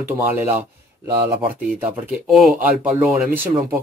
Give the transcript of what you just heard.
Male la partita, perché o ha il pallone, mi sembra un po'